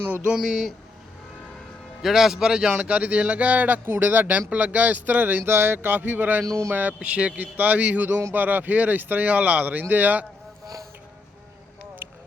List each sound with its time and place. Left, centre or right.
0.3 s a man's voice: centre
2.0 s a man's voice: centre; by 10.2 s right
12.0 s a sound: right